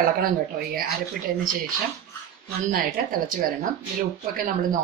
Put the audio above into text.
ഇളക്കണം കേട്ടോ. ഈ അരപ്പിട്ടതിന് ശേഷം നന്നായിട്ട് തിളച്ച് വരണം. ഇതിൽ ഉപ്പൊക്കെ നമ്മൾ